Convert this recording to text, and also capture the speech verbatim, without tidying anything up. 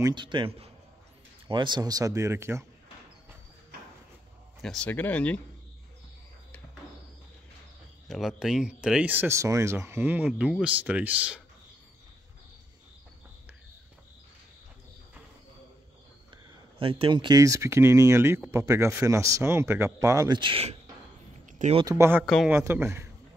Muito tempo. Olha essa roçadeira aqui, ó. Essa é grande, hein? Ela tem três seções, ó. Uma, duas, três. Aí tem um case pequenininho ali para pegar fenação, pegar pallet. Tem outro barracão lá também.